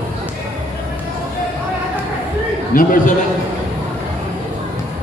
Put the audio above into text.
Number 7.